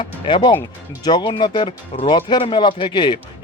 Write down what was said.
এবং জগন্নাথের রথের মেলা থেকে।